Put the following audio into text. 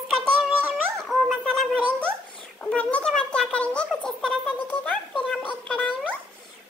कटे हुए में वो मसाला भरेंगे। भरने के बाद क्या करेंगे, कुछ इस तरह से दिखेगा। फिर हम एक कढ़ाई में।